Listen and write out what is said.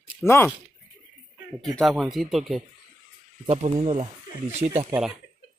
No. Aquí está Juancito que está poniendo las bichitas para.